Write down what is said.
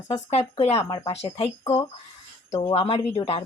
Subscribe করে আমার পাশে থাইকো। তো আমার ভিডিওটা আর